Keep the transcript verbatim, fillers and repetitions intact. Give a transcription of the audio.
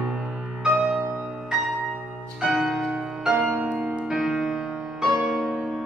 (no speech)